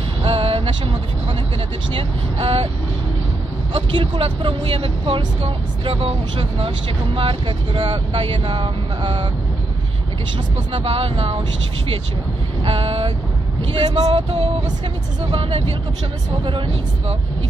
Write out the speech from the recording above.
Nasion modyfikowanych genetycznie. Od kilku lat promujemy polską zdrową żywność jako markę, która daje nam jakąś rozpoznawalność w świecie. GMO to schemicyzowane, wielkoprzemysłowe rolnictwo i